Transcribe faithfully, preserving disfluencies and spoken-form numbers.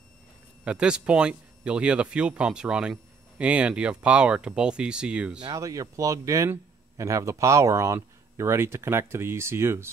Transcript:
At this point, you'll hear the fuel pumps running and you have power to both E C Us. Now that you're plugged in and have the power on, you're ready to connect to the E C Us.